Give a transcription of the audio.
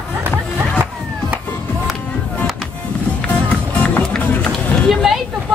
You made the